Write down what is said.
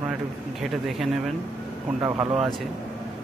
আপনারা একটু ঘেঁটে দেখে নেবেন কোনটা ভালো আছে।